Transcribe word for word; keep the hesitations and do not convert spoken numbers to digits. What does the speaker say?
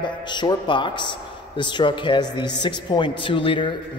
Short box. This truck has the six point two liter